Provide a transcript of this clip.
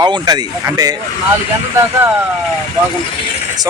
బాగుంటుంది అంటే 4 గంటల దాకా బాగుంటుంది. సో.